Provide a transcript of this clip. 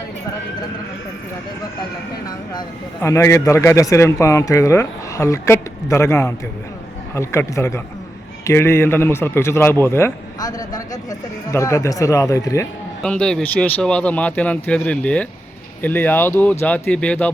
ಬರೋದಿದ್ರಂದ್ರೆ ನಮ್ಮ ಫ್ರೆಂಡ್ಸಿಗೆ ಅದೇ ಗೊತ್ತಾಗ್ಲ ಅಂತೇಳಿ ನಾವು ಹೇಳಾಕತ್ತೀವಿ. ಆಮ್ಯಾಗೆ ದರ್ಗಾದ ಹೆಸರು ಏನಪ್ಪ ಅಂತ ಹೇಳಿದ್ರೆ ಹಲ್ಕಟ್ ದರ್ಗಾ ಅಂತ ಹೇಳಿದ್ರೆ. ಹಲ್ಕಟ್ ದರ್ಗಾ ಕೇಳಿ ಏನಾರ ನಿಮಗೆ ಸ್ವಲ್ಪ ವಿಚಿತ್ರ ಆಗ್ಬೋದು. ಆದ್ರೆ ದರ್ಗದ ಹೆಸರು. ದರ್ಗಾದ ಹೆಸರು ಆದೈತ್ರಿ. ಒಂದು ವಿಶೇಷವಾದ ಮಾತೇನಂತ ಹೇಳಿದ್ರೆ ಇಲ್ಲಿ ಯಾವುದೂ ಜಾತಿ ಭೇದ.